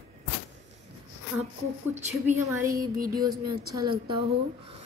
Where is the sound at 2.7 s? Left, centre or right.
Right.